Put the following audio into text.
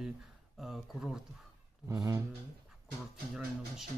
Курортов. То есть курорт федерального значения.